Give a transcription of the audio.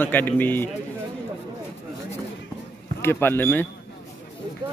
Academy के पाले में।